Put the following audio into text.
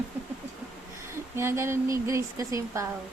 Ginaganon ni Grace kasi yung pao.